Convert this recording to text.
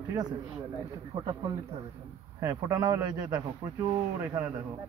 ঠিক আছে? ফোঁটা ফুল নিতে হবে। হ্যাঁ, ফোটা না হলে এই যে দেখো প্রচুর এখানে দেখো।